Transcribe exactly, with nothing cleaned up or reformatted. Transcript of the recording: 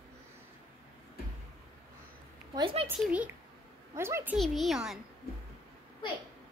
Why is my T V? Why is my T V on? Wait.